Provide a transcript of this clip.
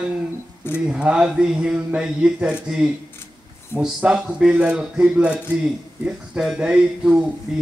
لهذه الميتة مستقبل القبلة اقتديت.